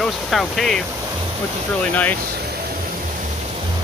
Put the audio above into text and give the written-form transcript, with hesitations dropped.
Josephtown Cave, which is really nice.